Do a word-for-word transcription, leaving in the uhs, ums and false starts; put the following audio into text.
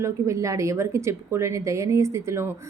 లోకి వెళ్ళాడు. ఎవరికీ చెప్పుకోలేని దయనీయ స్థితిలో.